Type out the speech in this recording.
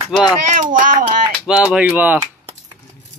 वाह। अरे वाह भाई। वाह भाई वाह।